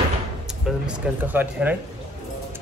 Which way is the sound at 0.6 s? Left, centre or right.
Centre.